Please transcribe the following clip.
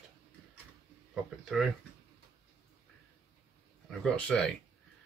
Pop it through. And I've got to say,